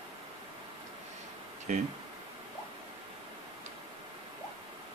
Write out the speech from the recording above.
Okay.